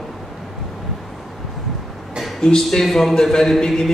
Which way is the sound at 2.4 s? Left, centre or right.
Centre.